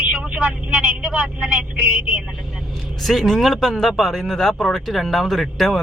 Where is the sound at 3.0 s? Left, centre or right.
Centre.